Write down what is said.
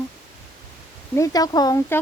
นี่เจ้าของ